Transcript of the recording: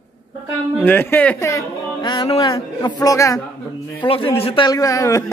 Rekaman. Anu ah, ngevlog ah. Vlog sing disetel iki ah.